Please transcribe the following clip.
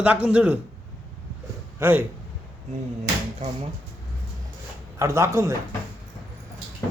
దాక్కుంది చూడు. హే నీ అమ్మ, అటు దాక్కుంది.